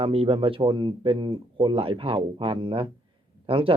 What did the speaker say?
มีบรรพชนเป็นคนหลายเผ่าพันธุ์นะ ทั้งจาก